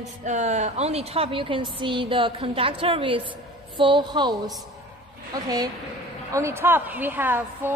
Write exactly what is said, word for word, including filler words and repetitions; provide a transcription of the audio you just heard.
Uh, on the top you can see the conductor with four holes. Okay, on the top we have four.